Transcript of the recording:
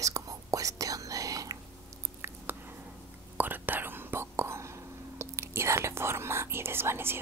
Es como cuestión de cortar un poco y darle forma y desvanecer.